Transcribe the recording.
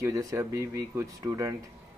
की वजह से अभी भी कुछ स्टूडेंट।